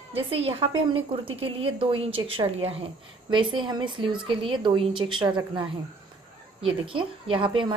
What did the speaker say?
जैसे यहाँ पे हमने कुर्ती के लिए 2 इंच एक्स्ट्रा लिया है, वैसे हमें स्लीव्स के लिए 2 इंच एक्स्ट्रा रखना है। ये देखिए यहाँ पे हमारा।